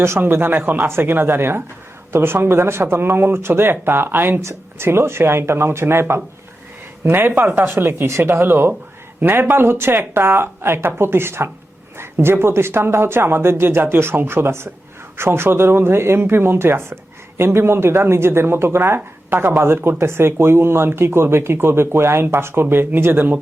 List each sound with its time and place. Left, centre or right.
0.2 s speech: right
4.4 s speech: right